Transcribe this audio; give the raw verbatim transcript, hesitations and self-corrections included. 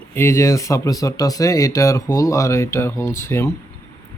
এই যে সাপ্রেসরটা আছে, এটার হোল আর এটার হোল সেম।